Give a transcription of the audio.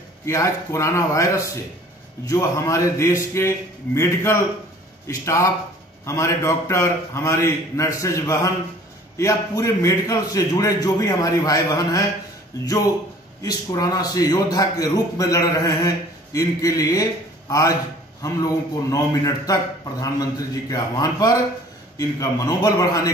कि आज corona virus से जो हमारे देश के मेडिकल स्टाफ, हमारे डॉक्टर, हमारी नर्सेज बहन या पूरे मेडिकल से जुड़े जो भी हमारी भाई बहन हैं जो इस कोरोना से योद्धा के रूप में लड़ रहे हैं, इनके लिए आज हम लोगों को 9 मिनट तक प्रधानमंत्री जी के आह्वान पर इनका मनोबल बढ़ाने।